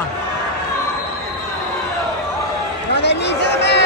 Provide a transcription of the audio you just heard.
Run that knee to the mat.